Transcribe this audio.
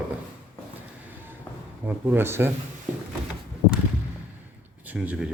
Burası üçüncü bir.